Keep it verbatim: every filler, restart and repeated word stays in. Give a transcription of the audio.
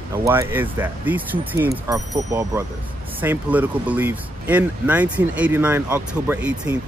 Now, why is that? These two teams are football brothers. Same political beliefs. In nineteen eighty-nine, October eighteenth,